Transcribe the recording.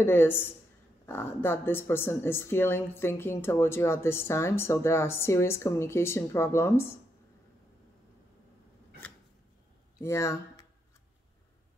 It is that this person is feeling, thinking towards you at this time. So there are serious communication problems. Yeah.